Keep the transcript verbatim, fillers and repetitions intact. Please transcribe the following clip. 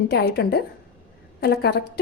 Minute ആയിട്ടുണ്ട്. നല്ല correct.